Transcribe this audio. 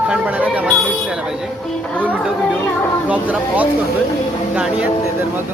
पण आहे ना, ते आम्हाला नीट लिहायला पाहिजे. 2 मिनटं व्हिडिओ ब्लॉग जरा पॉज करतोय, गाणी आहेत नाही तर मग.